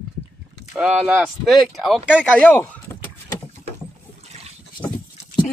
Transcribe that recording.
Plastic. Okay kayo.